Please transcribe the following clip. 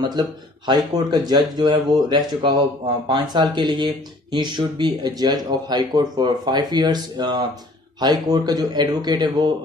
मतलब high court का जज जो है वो रह चुका हो 5 साल के लिए। He should be a judge of High Court for 5 years. High Court का जो एडवोकेट है वो।